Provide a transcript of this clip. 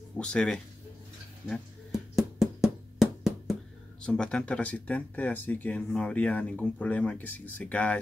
UCB, ¿ya? Son bastante resistentes, así que no habría ningún problema que si se cae,